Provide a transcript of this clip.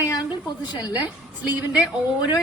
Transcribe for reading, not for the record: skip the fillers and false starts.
triangle പൊസിഷനിൽ സ്ലീവിന്റെ ഓരോ